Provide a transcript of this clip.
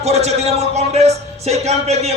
করেছে তৃণমূল কংগ্রেস। সেই ক্যাম্পে গিয়ে।